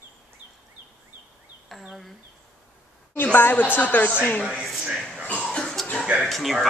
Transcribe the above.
You buy with 213? Can you